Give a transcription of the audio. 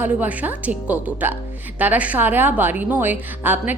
ভালোবাসা ঠিক কতটা। তারা সারা বাড়িময় আপনাকে।